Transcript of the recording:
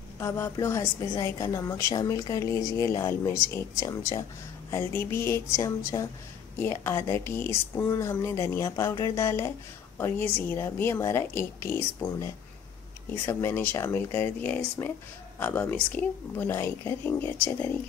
अब आप लोग हस्ब ज़ायका नमक शामिल कर लीजिए, लाल मिर्च 1 चमचा, हल्दी भी 1 चमचा, ये आधा टी स्पून हमने धनिया पाउडर डाला है और ये ज़ीरा भी हमारा 1 टीस्पून है। ये सब मैंने शामिल कर दिया है इसमें। अब हम इसकी भुनाई करेंगे अच्छे तरीके।